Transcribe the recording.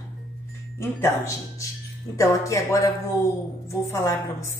Então, gente, aqui agora vou falar para vocês.